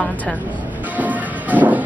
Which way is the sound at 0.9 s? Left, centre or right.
Centre.